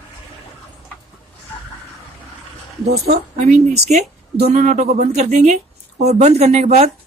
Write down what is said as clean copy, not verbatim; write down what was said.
दोस्तों हम इसके दोनों नटों को बंद कर देंगे और बंद करने के बाद।